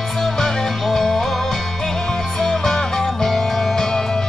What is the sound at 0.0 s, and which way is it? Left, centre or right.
Music, centre.